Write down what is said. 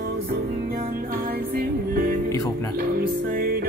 Y phục nè.